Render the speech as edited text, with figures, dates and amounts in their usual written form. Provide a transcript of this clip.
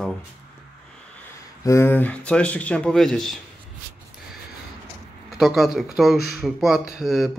Co jeszcze chciałem powiedzieć? Kto już płat